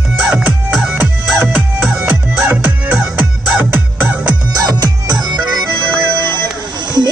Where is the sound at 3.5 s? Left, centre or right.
Right.